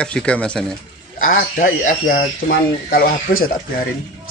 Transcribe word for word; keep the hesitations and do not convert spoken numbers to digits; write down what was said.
F juga Mas ya? Ada I F ya, cuman kalau habis ya tak biarin.